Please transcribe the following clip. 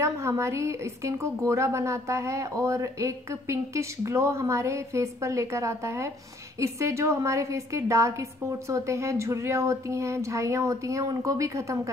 हमारी स्किन को गोरा बनाता है और एक पिंकिश ग्लो हमारे फेस पर लेकर आता है। इससे जो हमारे फेस के डार्क स्पॉट्स होते हैं, झुर्रियाँ होती हैं, झाइयाँ होती हैं, उनको भी ख़त्म।